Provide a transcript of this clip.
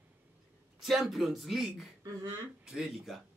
Champions League, twĩlika.